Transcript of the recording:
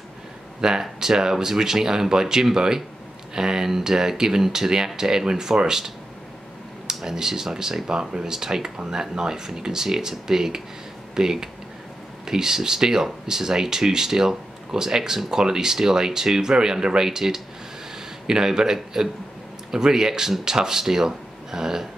That was originally owned by Jim Bowie and given to the actor Edwin Forrest. And this is, like I say, Bark River's take on that knife, and you can see it's a big, big piece of steel. This is A2 steel, of course, excellent quality steel, A2, very underrated, you know, but a really excellent tough steel.